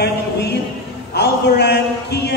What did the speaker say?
With Alvaran Kia.